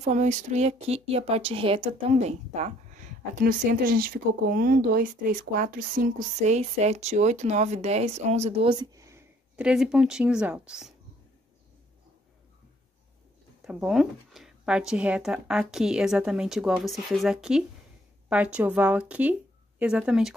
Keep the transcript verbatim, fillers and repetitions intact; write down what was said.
Conforme eu instruí aqui, e a parte reta também, tá? Aqui no centro, a gente ficou com um, dois, três, quatro, cinco, seis, sete, oito, nove, dez, onze, doze, treze pontinhos altos. Tá bom? Parte reta aqui, exatamente igual você fez aqui. Parte oval aqui, exatamente.